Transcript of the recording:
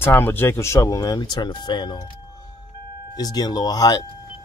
Time of Jacob's trouble, man. Let me turn the fan on. It's getting a little hot.